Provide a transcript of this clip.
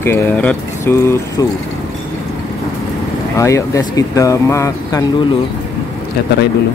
Carrot susu. Ayo guys, kita makan dulu. Saya taruh dulu.